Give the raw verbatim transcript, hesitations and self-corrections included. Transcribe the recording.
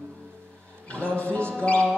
Love is gone.